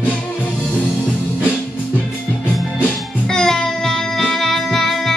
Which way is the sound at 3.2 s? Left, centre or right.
Centre.